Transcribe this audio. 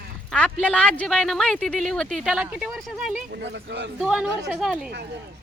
आपल्याला आजीबाईनं माहिती दिली होती. त्याला किती वर्ष झाली? 2 वर्ष झाली.